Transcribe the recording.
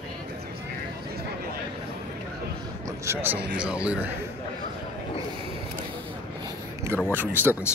Let's check some of these out later. You gotta watch where you step in.